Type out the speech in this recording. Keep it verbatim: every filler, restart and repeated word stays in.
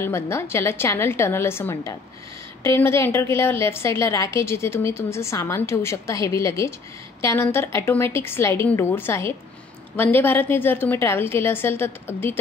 मधनं, ज्याला channel tunnel असं म्हणतात. ट्रेनमध्ये एंटर केल्यावर लेफ्ट साईडला रॅक आहे, जिथे तुम्ही तुमचं सामान ठेवू शकता, हेवी लगेज. त्यानंतर automatic sliding doors आहेत. वंदे भारतने जर तुम्ही ट्रॅव्हल केलं असेल तर अगदी.